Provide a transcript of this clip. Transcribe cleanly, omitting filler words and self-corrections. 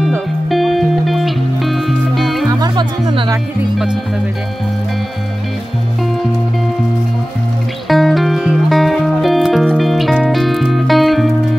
আমার পছন্দ না, রাখি দিক পছন্দ করে।